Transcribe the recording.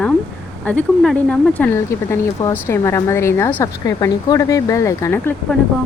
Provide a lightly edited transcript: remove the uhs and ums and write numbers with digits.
அதுக்கு முன்னாடி நம்ம சேனலுக்கு இப்போ தான் நீங்கள் ஃபர்ஸ்ட் டைம் வர மாதிரி இருந்தால் சப்ஸ்கிரைப் பண்ணி கூடவே பெல் ஐக்கானை கிளிக் பண்ணிக்கோங்க.